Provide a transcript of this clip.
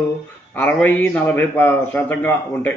60-40% ఉంటాయి.